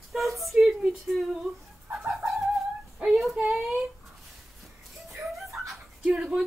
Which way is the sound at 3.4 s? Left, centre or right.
Centre.